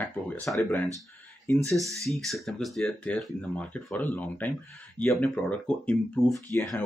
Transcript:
Pro हो गया, सारे ब्रांड्स इनसे सीख सकते हैं because they are there in the market for a long time. ये अपने प्रोडक्ट को इम्प्रूव किए हैं।